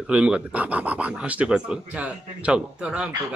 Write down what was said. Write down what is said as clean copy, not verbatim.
それに向かってパンパンパンパンって走っていくやつ。じゃあちゃうの？トランプが。